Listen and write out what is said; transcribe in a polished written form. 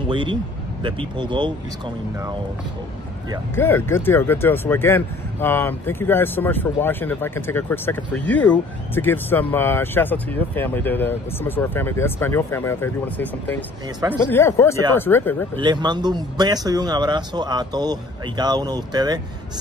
Waiting, the people go is coming now. So yeah. Good, good deal, good deal. So again, thank you guys so much for watching. If I can take a quick second for you to give some shouts out to your family, the Somosierra family, the Espanol family out there. If you want to say some things. In Spanish? Yeah, of course, of course. Rip it, rip it. Les mando un beso y un abrazo a todos y cada uno de ustedes.